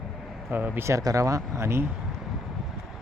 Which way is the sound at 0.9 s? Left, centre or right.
Right.